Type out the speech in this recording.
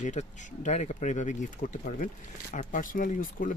এটা ডাইরেক্ট আপনারা এভাবে গিফট করতে পারবেন। আর পার্সোনাল ইউজ করলে।